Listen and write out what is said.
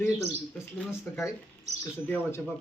तसलं नसतं काय, कसं देवाच्या बाबतीत.